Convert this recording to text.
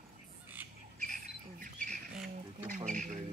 Get your phones ready.